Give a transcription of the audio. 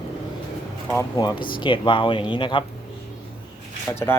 พร้อมหัวพิสเกตวาล์วอย่างนี้นะครับ ก็จะได้